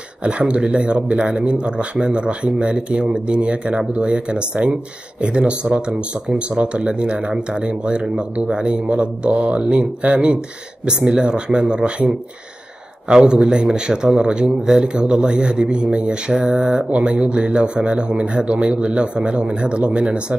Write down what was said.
الحمد لله رب العالمين الرحمن الرحيم مالك يوم الدين إياك نعبد وإياك نستعين اهدنا الصراط المستقيم صراط الذين أنعمت عليهم غير المغضوب عليهم ولا الضالين آمين. بسم الله الرحمن الرحيم. أعوذ بالله من الشيطان الرجيم. ذلك هدى الله يهدي به من يشاء ومن يضلل الله فما له من هاد ومن يضلل الله فما له من هاد. اللهم إنا نسألك.